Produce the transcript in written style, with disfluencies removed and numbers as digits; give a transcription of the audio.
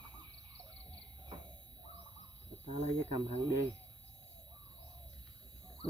Ta lai ye kam hang dei.